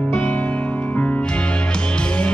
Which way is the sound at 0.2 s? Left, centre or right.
Left.